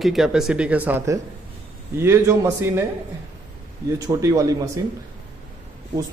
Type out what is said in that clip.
की कैपेसिटी के साथ है। ये जो मशीन है, ये छोटी वाली मशीन, उस।